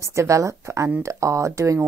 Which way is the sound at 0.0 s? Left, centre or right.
Right.